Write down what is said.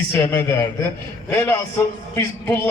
İSM derdi. Velhasıl biz bu.